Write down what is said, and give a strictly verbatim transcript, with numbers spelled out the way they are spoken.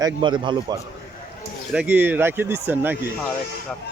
একবারে ভালো পাট। এটা কি রাখিয়ে দিচ্ছেন নাকি? হ্যাঁ।